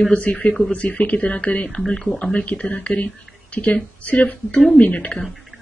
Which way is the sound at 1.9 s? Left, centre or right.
Left.